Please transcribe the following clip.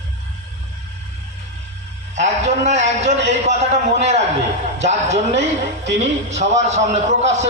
একজন না একজন এই কথাটা মনে রাখবে, যার জন্যেই তিনি সবার সামনে প্রকাশ্যে।